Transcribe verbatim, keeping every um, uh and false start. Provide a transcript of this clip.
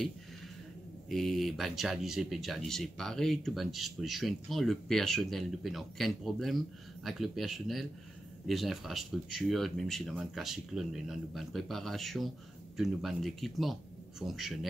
Et ben dialyser, pe dialyser pareil, tout bonne disposition prend le personnel ne peut aucun problème avec le personnel, les infrastructures, même si dans le cas cyclone, dans nos bonnes préparations, tous nos bons équipements fonctionnels.